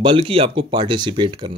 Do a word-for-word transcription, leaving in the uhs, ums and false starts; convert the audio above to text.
बल्कि आपको पार्टिसिपेट करना।